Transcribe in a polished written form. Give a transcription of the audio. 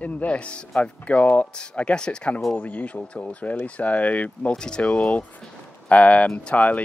In this, I've got, I guess it's kind of all the usual tools really. So multi-tool, tire.